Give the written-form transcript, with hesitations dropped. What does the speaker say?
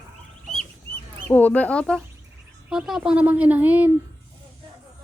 Oh, ba, aba. Matapang namang inahin.